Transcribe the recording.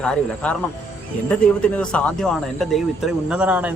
കാര്യമില്ല. കാരണം എൻ്റെ ദൈവത്തിന് ഇത് സാധ്യമാണ്, എൻ്റെ ദൈവം ഇത്രയും ഉന്നതനാണ്.